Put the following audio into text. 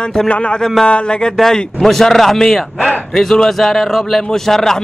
Nacnacda maa laga daayi. Musharax miya ra'iisul wasaare Roble musharax?